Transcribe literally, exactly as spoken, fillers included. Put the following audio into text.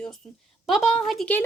Baba hadi gel.